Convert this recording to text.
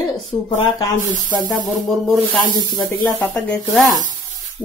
சூப்பராக காஞ்சிருச்சு பார்த்தா மொறு மொறு மொறுன்னு காஞ்சிருச்சு பார்த்தீங்களா? சத்தம் கேட்குதா?